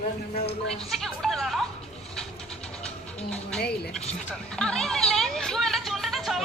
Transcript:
Lipstick കൂടുതലാണോ? 3 മണിയായില്ലേ? അറിയുന്നില്ലേ? യ്യോ, എന്റെ ചുണ്ടിന്റെ.